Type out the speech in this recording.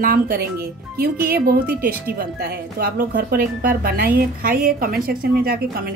नाम करेंगे, क्योंकि ये बहुत ही टेस्टी बनता है। तो आप लोग घर पर एक बार बनाइए, खाइए, कमेंट सेक्शन में जाके कमेंट।